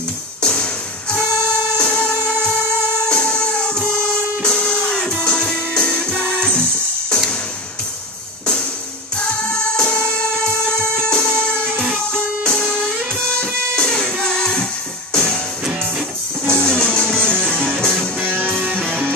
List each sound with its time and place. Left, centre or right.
0.4 s music: centre
1.8 s music: centre
9.1 s music: left
16.4 s music: centre